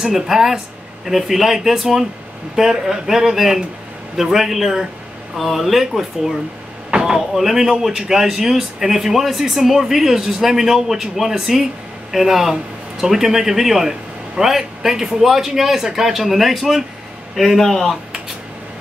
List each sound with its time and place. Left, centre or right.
0.0 s speech: centre
6.9 s vehicle: right
7.2 s speech: centre